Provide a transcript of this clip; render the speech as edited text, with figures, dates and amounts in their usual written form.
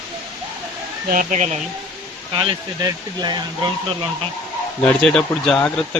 జాగ్రత్తగా వెళ్ళాలి. కాలేస్తే direct ground ఫ్లోర్లో ఉంటాం. నడిచేటప్పుడు జాగ్రత్త.